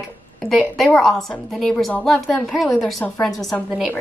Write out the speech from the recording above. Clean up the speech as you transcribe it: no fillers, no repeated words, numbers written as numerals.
They were awesome. The neighbors all loved them. Apparently they're still friends with some of the neighbors.